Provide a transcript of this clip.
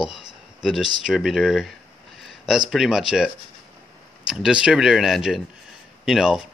The distributor. That's pretty much it. Distributor and engine, you know.